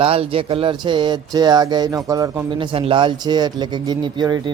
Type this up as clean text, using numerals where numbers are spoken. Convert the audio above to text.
લાલ જે કલર છે એ જ છે. આ ગાયનો કલર કોમ્બિનેશન લાલ છે, એટલે કે ગીરની પ્યોરિટી.